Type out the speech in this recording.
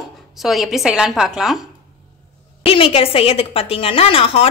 So அது எப்படி செய்யலான்னு பார்க்கலாம். மீல் மேக்கர் செய்யறதுக்கு பார்த்தீங்கன்னா நான் ஹாட்